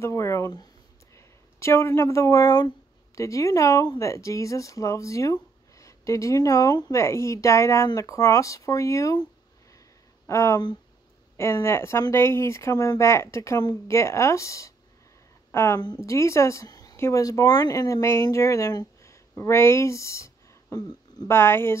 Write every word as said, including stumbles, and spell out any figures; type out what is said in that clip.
The world. Children of the world, did you know that Jesus loves you? Did you know that he died on the cross for you? Um, and that someday he's coming back to come get us? Um, Jesus, he was born in a manger, then raised by his